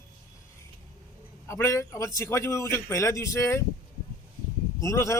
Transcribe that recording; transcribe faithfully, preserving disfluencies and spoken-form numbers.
આપણે આ શીખવા જેવું એવું છે કે પહેલા દિવસે હુમલો થયો.